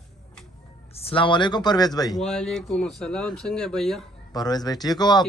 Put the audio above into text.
अस्सलाम वालेकुम परवेज़ भाई। वालेकुम अस्सलाम। संगे भैया। परवेज़ भाई ठीक हो आप?